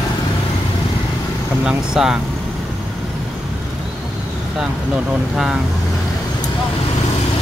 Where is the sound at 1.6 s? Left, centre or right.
Centre.